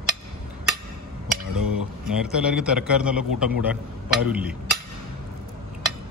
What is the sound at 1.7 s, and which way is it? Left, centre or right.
A man's voice, centre.